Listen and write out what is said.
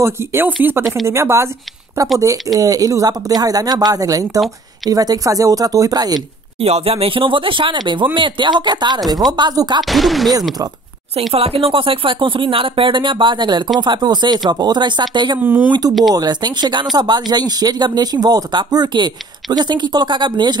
Que eu fiz pra defender minha base, pra poder ele usar pra poder raidar minha base, né, galera? Então, ele vai ter que fazer outra torre pra ele. E, obviamente, eu não vou deixar, né, bem? Vou meter a roquetada, bem. Vou bazucar tudo mesmo, tropa. Sem falar que ele não consegue construir nada perto da minha base, né, galera? Como eu falei pra vocês, tropa, outra estratégia muito boa, galera. Você tem que chegar na sua base e já encher de gabinete em volta, tá? Por quê? Porque você tem que colocar gabinete,